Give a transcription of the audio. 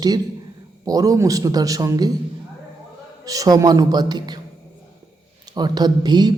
পরম উষ্ণতার সঙ্গে সমানুপাতিক, অর্থাৎ ভি।